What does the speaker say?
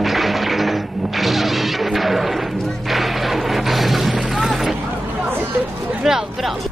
Bravo, bravo.